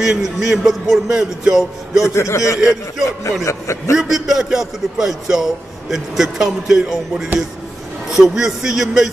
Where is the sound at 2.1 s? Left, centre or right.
Left.